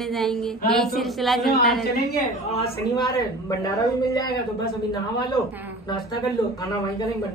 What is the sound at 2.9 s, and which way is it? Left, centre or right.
A man's voice, centre.